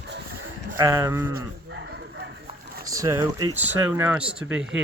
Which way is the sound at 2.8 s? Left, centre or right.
Centre.